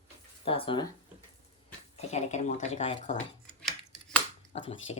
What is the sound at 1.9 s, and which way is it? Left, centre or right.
Speech, left.